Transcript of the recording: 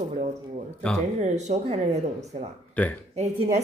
不了主，这真是小看这些东西了。对。哎，今天。